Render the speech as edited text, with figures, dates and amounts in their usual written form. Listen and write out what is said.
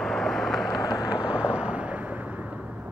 (no speech)